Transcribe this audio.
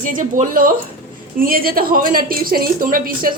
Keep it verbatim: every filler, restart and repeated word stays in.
যে যে বললো নিয়ে যেতে হবে না টিউশনি, তোমরা বিশ্বাস।